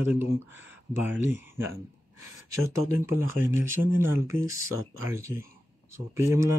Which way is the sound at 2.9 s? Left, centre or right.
Centre.